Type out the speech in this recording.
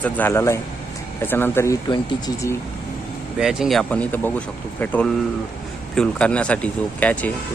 झालेला आहे. त्याच्यानंतर E20ची जी बॅजिंग आहे, आपण इथं बघू शकतो. पेट्रोल फ्यूल करण्यासाठी जो कॅच आहे.